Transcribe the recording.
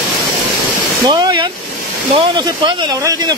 No, ya, no se puede, la verdad tiene.